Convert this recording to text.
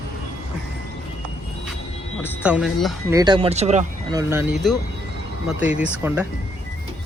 ಮಡಿಸ್ತಾವನೆ ಎಲ್ಲ ನೀಟಾಗಿ ಮಡ್ಚಿ ಬ್ರೋ. ನೋಡಿ, ನಾನು ಇದು ಮತ್ತು ಇದು ಇಸ್ಕೊಂಡೆ.